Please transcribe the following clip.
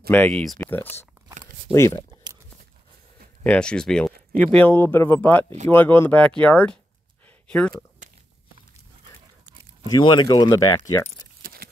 Maggie's this. Leave it. Yeah, she's being... You being a little bit of a butt? You want to go in the backyard? Here. Do you want to go in the backyard?